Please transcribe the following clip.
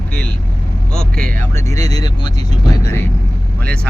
Kill. Okay, આપણે ધીરે ધીરે પહોંચીશું ભાઈ ઘરે, ભલે.